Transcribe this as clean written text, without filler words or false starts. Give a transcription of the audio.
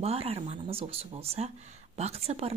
Бар арманымыз осы болса, бақыт сапарына.